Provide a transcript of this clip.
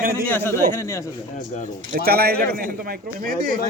এখানে নিয়ে আসা যায়, এখানে নিয়ে আসা যায়। চালাই এই জায়গা নিয়ে তো মাইক্রো।